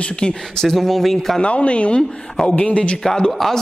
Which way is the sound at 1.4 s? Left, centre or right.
Left.